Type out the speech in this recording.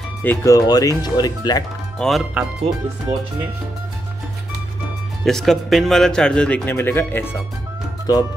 एक ऑरेंज और एक ब्लैक। और आपको इस वॉच में इसका पिन वाला चार्जर देखने मिलेगा ऐसा। तो अब।